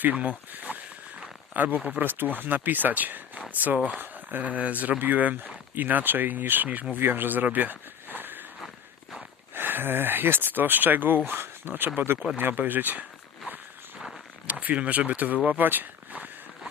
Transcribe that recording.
Filmu, albo po prostu napisać, co zrobiłem inaczej niż mówiłem, że zrobię. Jest to szczegół, no trzeba dokładnie obejrzeć filmy, żeby to wyłapać.